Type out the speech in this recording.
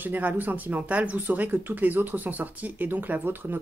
Générale ou sentimentale, vous saurez que toutes les autres sont sorties et donc la vôtre.